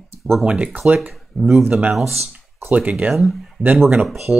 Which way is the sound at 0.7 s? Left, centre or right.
Right.